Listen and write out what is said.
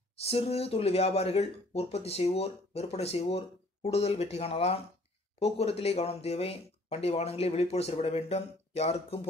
சிறு தொழில் வியாபாரிகள், உற்பத்தி செய்வோர், விற்பனை செய்வோர் கூடுதல் வெற்றி காணலாம். போக்குவரத்திலே கவனம் தேவை. வண்டி வாகனங்களில் விழிப்போடு செயல்பட வேண்டும். யாருக்கும்.